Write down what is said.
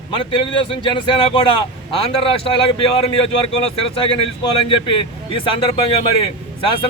మన తెలుగుదేశం జనసేన కూడా ఆంధ్ర రాష్ట్రాల భీమవరం నియోజకవర్గంలో శిరసాగా నిలిచిపోవాలని చెప్పి ఈ సందర్భంగా మరి శాసన.